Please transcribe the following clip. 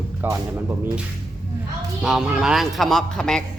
ก่อนแต่มันบ่มี มานั่งขะมอกขะแมก